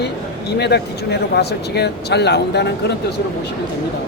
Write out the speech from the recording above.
2m 기준으로 봤을 적에 잘 나온다는 그런 뜻으로 보시면 됩니다.